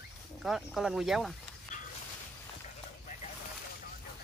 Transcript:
Có lên quy giáo nè.